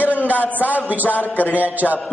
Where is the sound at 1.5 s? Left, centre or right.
Right.